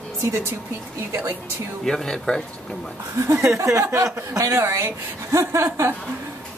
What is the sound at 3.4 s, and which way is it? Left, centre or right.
A woman's voice, right.